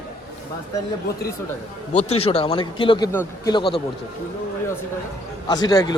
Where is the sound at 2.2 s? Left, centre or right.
Centre.